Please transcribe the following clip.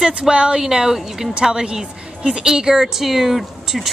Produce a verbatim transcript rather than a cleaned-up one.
Sits well, you know, you can tell that he's he's eager to to